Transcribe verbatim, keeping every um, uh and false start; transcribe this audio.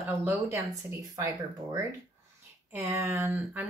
A low density fiber board, and I'm